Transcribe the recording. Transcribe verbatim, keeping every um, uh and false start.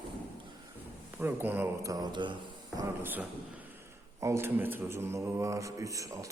Bura qonaq otağıdır. Hardasa altı metr uzunluğu var, üç altı.